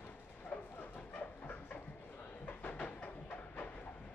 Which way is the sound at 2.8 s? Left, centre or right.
Left.